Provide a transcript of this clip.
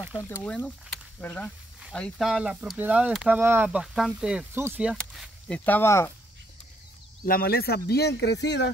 Bastante bueno, ¿verdad? Ahí está la propiedad, estaba bastante sucia, estaba la maleza bien crecida.